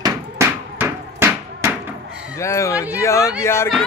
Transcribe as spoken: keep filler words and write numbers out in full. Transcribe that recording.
जय हो, जिया हो बिहार के।